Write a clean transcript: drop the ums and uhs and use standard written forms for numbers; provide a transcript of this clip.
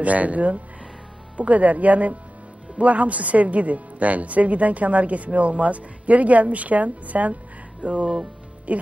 Görüşdürdün. Bu qədər. Yəni bunlar hamısı sevgidir. Bəli. Sevgidən kənar getmək olmaz. Yeri gəlmişkən sən ilk